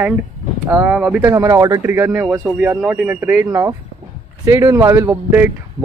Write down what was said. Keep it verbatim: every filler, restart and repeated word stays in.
And अभी तक हमारा ऑर्डर ट्रिगर नहीं हुआ, so we are not in a trade now. Stay tuned, I will update.